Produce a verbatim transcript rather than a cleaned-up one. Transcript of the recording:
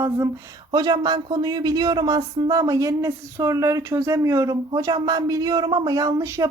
Lazım. Hocam ben konuyu biliyorum aslında ama yeni nesil soruları çözemiyorum. Hocam ben biliyorum ama yanlış